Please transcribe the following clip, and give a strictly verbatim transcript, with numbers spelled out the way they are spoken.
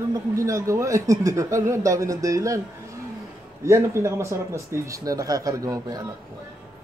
Meron akong ginagawa eh. Di ba? Ano, ang dami ng dahilan. Yan ang pinakamasarap na stage na nakakarga mo pa yung anak mo.